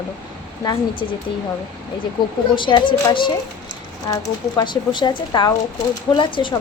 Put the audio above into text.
না, নিচে যেতেই হবে। এই যে গপু বসে আছে পাশে, গপু পাশে বসে আছে, তাও ভোলাচ্ছে সব।